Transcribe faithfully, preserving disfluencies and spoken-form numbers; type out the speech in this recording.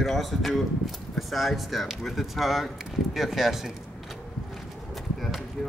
Could also do a side step with a tug. Here, Cassie. Cassie, heel.